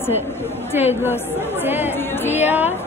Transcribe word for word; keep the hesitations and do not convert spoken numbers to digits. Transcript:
De los día.